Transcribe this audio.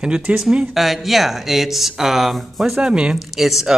Can you teach me? Yeah, it's What does that mean? It's